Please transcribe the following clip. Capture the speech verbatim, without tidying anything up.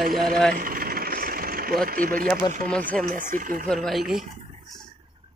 जा रहा है। बहुत ही बढ़िया परफॉर्मेंस है Messi to four five की।